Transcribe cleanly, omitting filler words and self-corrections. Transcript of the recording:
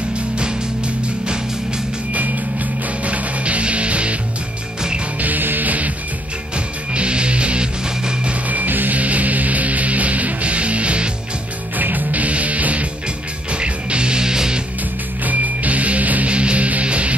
(no speech)